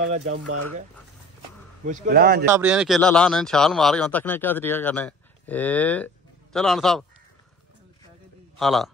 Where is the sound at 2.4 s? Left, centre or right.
Centre.